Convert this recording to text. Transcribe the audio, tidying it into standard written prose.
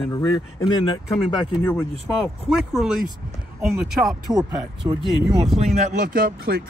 In the rear, and then that coming back in here with your small quick release on the chop tour pack. So again, you want to clean that look up, click,